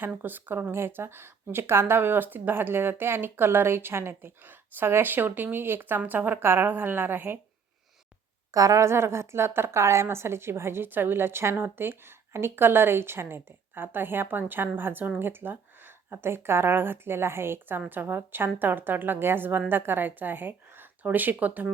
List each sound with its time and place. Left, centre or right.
0.0 s a woman's voice: right
8.5 s a woman's voice: right